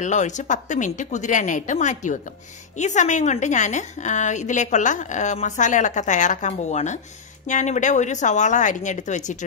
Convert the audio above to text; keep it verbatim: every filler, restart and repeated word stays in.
വെള്ളം ഒഴിച്ച് പത്ത് മിനിറ്റ് കുതിരാനായിട്ട് മാറ്റി വെക്കും. ഈ സമയം കൊണ്ട് ഞാൻ ഇതിലേക്കുള്ള മസാലകളൊക്കെ തയ്യാറാക്കാൻ പോവുകയാണ്. ഞാനിവിടെ ഒരു സവാള അരിഞ്ഞെടുത്ത് വെച്ചിട്ടുണ്ട്.